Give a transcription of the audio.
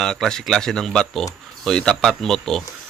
Klase-klase ng bato. So itapat mo to.